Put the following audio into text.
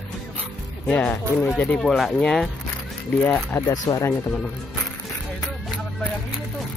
Ya, ini jadi bolanya dia ada suaranya teman-teman. Itu alat bayang ini tuh.